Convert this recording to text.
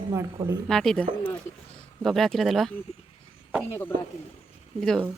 ಮಾಡ್ಕೊಳ್ಳಿ. ನಾಟಿದು ಗೊಬ್ಬರ ಹಾಕಿರೋದಲ್ವಾ? ಸೀಮೆ ಗೊಬ್ಬರ ಹಾಕಿದ್ದು. ಇದು.